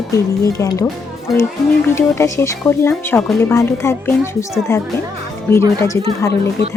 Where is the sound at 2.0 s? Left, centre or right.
Centre.